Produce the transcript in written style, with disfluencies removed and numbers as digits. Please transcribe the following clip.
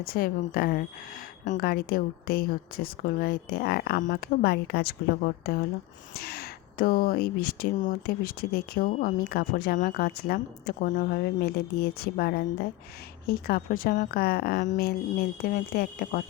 এবং তার গাড়িতে উঠতেই হচ্ছে, স্কুল গাড়িতে। আর আমাকেও বাড়ির কাজগুলো করতে হলো। তো এই বৃষ্টির মধ্যে বৃষ্টি দেখেও আমি কাপড় জামা কাচলাম, তো কোনোভাবে মেলে দিয়েছি বারান্দায়। এই কাপড় জামা মেলতে মেলতে একটা কথা।